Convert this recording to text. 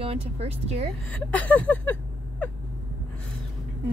Go into first gear.